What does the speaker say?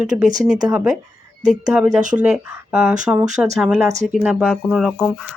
একটু বেছে নিতে হবে, দেখতে হবে যে আসলে সমস্যা ঝামেলা আছে কিনা বা কোনো রকম।